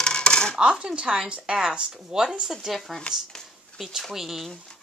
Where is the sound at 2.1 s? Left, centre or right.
Centre.